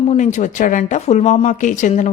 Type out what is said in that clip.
నుంచి వచ్చాడంట, పుల్వామాకి చెందిన.